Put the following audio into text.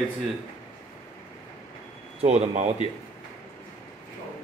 置做我的锚点。